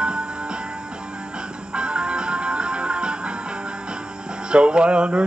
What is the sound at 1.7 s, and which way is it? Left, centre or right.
Music, right.